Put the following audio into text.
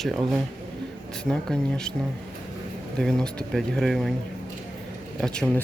Але ціна, звісно, 95 гривень. А чому не